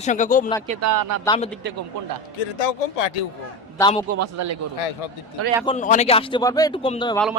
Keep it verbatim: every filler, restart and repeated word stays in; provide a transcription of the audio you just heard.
সংখ্যা কম না ক্রেতা না দামের দিক থেকে কম, কোনটা? ক্রেতাও কম, পাটিও কম। দামও কম আছে তাহলে গরু। হ্যাঁ, সব দিক থেকে। তাহলে এখন অনেকে আসতে পারবে একটু কম দামে ভালো।